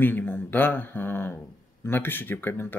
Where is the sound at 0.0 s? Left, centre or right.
Left.